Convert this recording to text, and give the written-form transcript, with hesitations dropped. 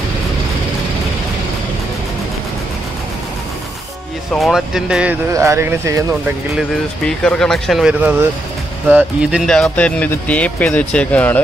ഈ സോണറ്റിൻ്റെ ഇത് ആരെങ്കിലും ചെയ്യുന്നുണ്ടെങ്കിൽ ഇത് സ്പീക്കർ കണക്ഷൻ വരുന്നത് ഇതിൻ്റെ അകത്ത് തന്നെ ഇത് ടേപ്പ് ചെയ്ത് വെച്ചേക്കാണ്.